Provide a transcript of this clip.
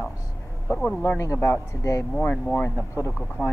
What we're learning about today more and more in the political climate.